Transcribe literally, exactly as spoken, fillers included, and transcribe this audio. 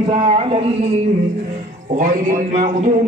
عليهم غير المغضوب.